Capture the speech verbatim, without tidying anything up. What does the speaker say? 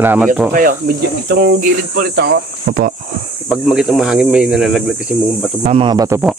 Ingat Salamat po. Po kayo. Medyo itong gilid po nito. Opo. Pag magitong mahangin, may nalalaglag kasi mga bato. Ah, mga bato po.